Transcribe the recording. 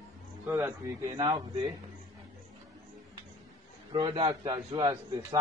So that we can have the product as well as the.